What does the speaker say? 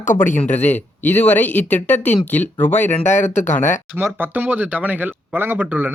ஆக்கப்படுகின்றது. இதுவரை இத்திட்டத்தின் கீழ் ரூபாய் 2000க்கான சுமார் 19 தவணைகள் வழங்கப்பட்டுள்ளன.